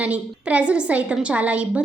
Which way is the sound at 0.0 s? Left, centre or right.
Right.